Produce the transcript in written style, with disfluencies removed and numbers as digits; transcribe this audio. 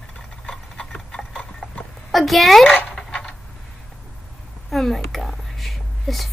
Again? Oh my gosh. This